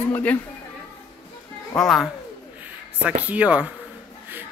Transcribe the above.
Olha lá. Isso aqui, ó.